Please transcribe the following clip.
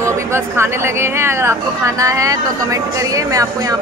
तो अभी बस खाने लगे हैं। अगर आपको खाना है तो कमेंट करिए, मैं आपको यहाँ।